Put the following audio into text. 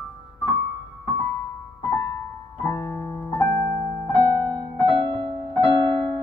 (no speech)